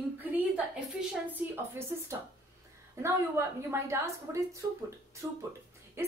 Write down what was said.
Increase the efficiency of your system. Now you might ask, what is throughput? Throughput is